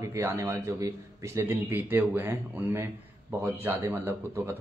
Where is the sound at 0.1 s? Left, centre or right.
Right.